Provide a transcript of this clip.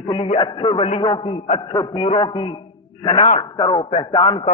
इसलिए अच्छे वलियों की, अच्छे पीरों की शनाख्त करो, पहचान करो।